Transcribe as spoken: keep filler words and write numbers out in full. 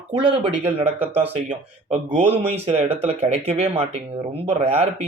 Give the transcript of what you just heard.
குளறுபடிகள் நடக்கத்தான் செய்யும். இப்போ கோதுமை சில இடத்துல கிடைக்கவே மாட்டேங்குது, ரொம்ப ரேர்.